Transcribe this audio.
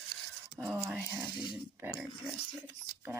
Oh, I have even better dresses, but